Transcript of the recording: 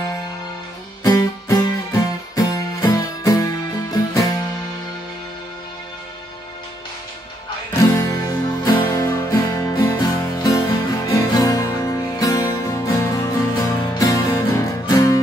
(no speech)